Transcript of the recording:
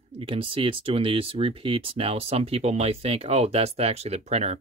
You can see it's doing these repeats. Now, some people might think, oh, that's actually the printer.